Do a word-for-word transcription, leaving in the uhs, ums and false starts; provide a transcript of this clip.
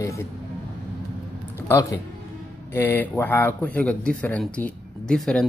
Qeexid. Okay, waxaa ku xiga different different.